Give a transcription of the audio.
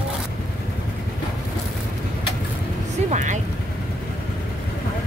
Xíu mại.